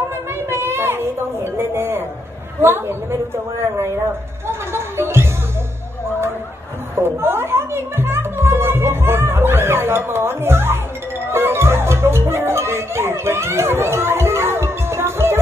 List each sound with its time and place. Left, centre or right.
0.5 s music: right
2.6 s a woman's voice: right
4.5 s music: right
7.0 s music: right